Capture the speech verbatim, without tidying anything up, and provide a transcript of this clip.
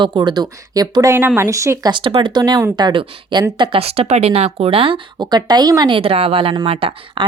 కూడదు. ఎప్పుడైనా మనిషి కష్టపడుతూనే ఉంటాడు. ఎంత కష్టపడినా కూడా ఒక టైం అనేది రావాలన్నమాట. ఆ.